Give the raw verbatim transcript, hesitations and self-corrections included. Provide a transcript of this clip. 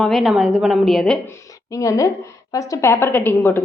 நம்ம இது பண்ண முடியாது. நீங்கள் வந்து first paper cutting போட்டு.